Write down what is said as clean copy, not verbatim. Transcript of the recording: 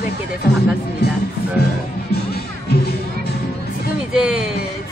뵙게 돼서 반갑습니다. 네. 지금 이제.